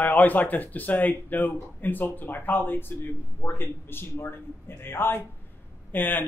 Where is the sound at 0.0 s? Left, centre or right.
Left.